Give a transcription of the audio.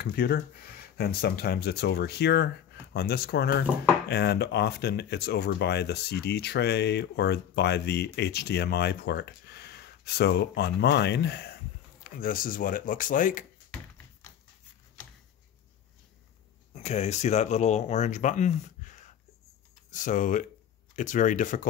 computer, and sometimes it's over here on this corner, and often it's over by the CD tray or by the HDMI port. So on mine, this is what it looks like. Okay, see that little orange button? So it's very difficult.